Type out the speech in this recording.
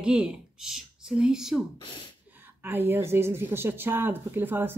Gui, shh, silêncio. Aí, às vezes, ele fica chateado, porque ele fala assim,